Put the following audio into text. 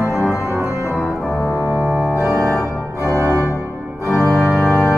(no speech)